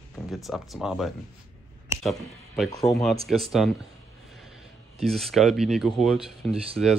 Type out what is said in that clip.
Dann geht's ab zum Arbeiten. Ich habe bei Chrome Hearts gestern diese Skull Beanie geholt. Finde ich sehr,